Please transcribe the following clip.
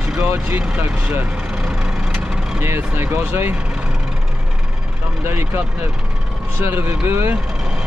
Godzin, także nie jest najgorzej. Tam delikatne przerwy były.